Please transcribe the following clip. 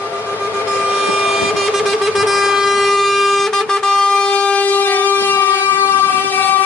(no speech)